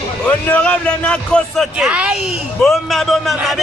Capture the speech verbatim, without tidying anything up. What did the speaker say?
Honorable nakoso te. Boma boma mabe.